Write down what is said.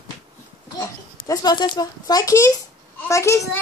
Jasper，Jasper，fly kiss，fly kiss。